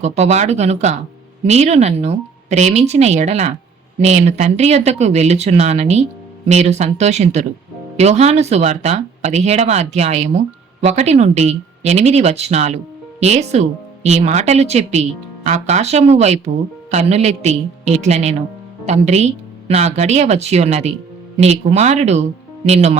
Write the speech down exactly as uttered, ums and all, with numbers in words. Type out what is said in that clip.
గొప్పవాడు గనుక మీరు నన్ను ప్రేమించిన ఎడల నేను తండ్రి యొద్దకు వెళ్ళుచున్నానని మీరు సంతోషింతురు. యోహాను సువార్త పదిహేడవ అధ్యాయము ఒకటి నుండి ఎనిమిది వచనాలు. యేసు ఈ మాటలు చెప్పి ఆకాశము వైపు కన్నులెత్తి ఇట్లనెను, తండ్రి, నా గడియ వచ్చియున్నది. నీ కుమారుడు నిన్ను.